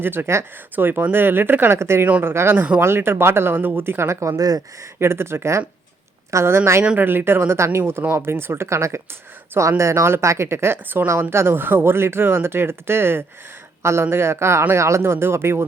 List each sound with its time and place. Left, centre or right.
0.0 s speech: right
4.9 s speech: right
7.0 s speech: right